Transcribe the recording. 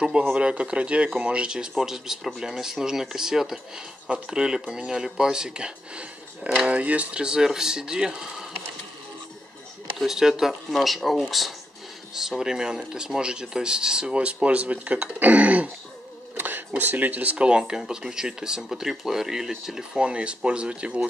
Грубо говоря, как радейку можете использовать без проблем. Если нужны кассеты, открыли, поменяли пасеки. Есть резерв CD. То есть это наш AUX современный. То есть можете, то есть, его использовать как усилитель с колонками, подключить, то есть MP3 плеер или телефон и использовать его.